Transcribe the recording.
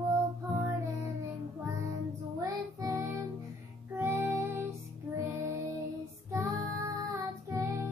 Will pardon and cleanse within. Grace, grace, God's grace.